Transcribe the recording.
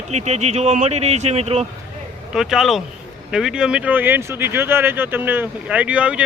એટલી તેજી જોવા મળી રહી છે મિત્રો. તો ચાલો ને વિડીયો મિત્રો એન્ડ સુધી જોતા રહેજો, તમને આઈડિયો આવી જાય.